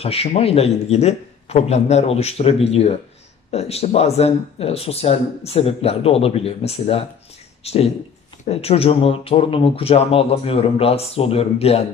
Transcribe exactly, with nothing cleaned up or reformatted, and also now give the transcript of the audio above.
Taşımayla ilgili problemler oluşturabiliyor. E, İşte bazen e, sosyal sebepler de olabiliyor. Mesela işte e, çocuğumu, torunumu kucağıma alamıyorum, rahatsız oluyorum diyen.